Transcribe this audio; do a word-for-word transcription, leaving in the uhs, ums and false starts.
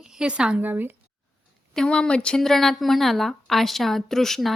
हे सांगावे. तेव्हा मच्छिंद्रनाथ म्हणाला, आशा, तृष्णा.